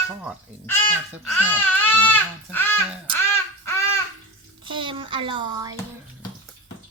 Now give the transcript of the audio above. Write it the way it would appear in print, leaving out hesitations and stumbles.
ทอดเองทอดแซ่บๆเองทอดแซ่บ เค็มอร่อย